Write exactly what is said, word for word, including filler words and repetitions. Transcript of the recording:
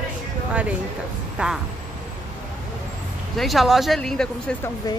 quarenta, tá. Gente, a loja é linda, como vocês estão vendo.